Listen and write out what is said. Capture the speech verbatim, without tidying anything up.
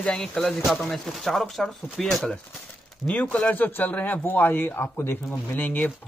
जाएंगे। कलर दिखाता हूँ मैं इसके, चारों चारों superior colour, new colour जो चल रहे हैं वो आइए आपको देखने को मिलेंगे।